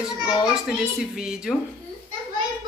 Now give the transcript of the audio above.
Gostem desse vídeo.